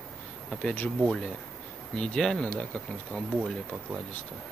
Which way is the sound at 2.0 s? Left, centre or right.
Centre.